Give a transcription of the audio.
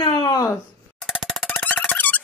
¡Vámonos!